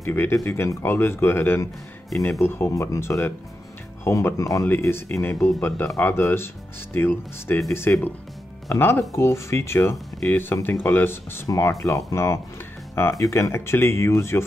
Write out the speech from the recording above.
Activated, you can always go ahead and enable home button so that home button only is enabled, but the others still stay disabled. Another cool feature is something called as SmartLock. Now you can actually use your